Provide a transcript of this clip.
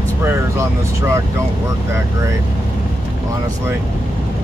Sprayers on this truck don't work that great, honestly.